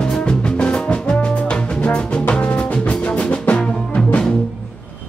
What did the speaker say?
(no speech)